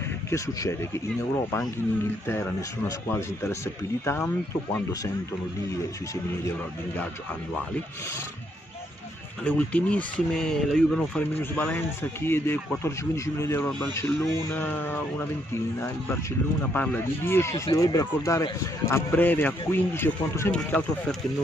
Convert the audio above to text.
Che succede? Che in Europa, anche in Inghilterra, nessuna squadra si interessa più di tanto quando sentono dire sui 6 milioni di euro di ingaggio annuali. Le ultimissime, la Juve non fare minusvalenza, chiede 14-15 milioni di euro al Barcellona, una ventina, il Barcellona parla di 10, si dovrebbero accordare a breve a 15, a quanto sembra che altre offerte non